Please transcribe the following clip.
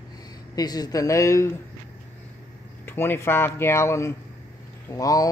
This is the new 25-gallon long